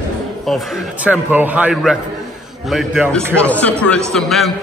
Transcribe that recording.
Of tempo, high rep, laid down curl. This is what separates the men.